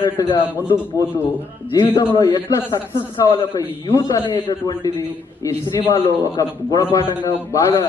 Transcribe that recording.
గా ముందుకు పోతూ జీవితంలో ఎట్లా సక్సెస్ కావాలి ఒక యూత్ అనేటటువంటిది ఈ సినిమాలో ఒక గుణపాఠంగా బాగా.